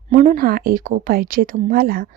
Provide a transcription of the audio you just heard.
म्हणून हा एक उपाय जे तुम्हाला.